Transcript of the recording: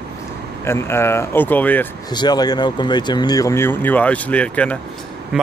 En ook wel weer gezellig en ook een beetje een manier om nieuwe huizen te leren kennen.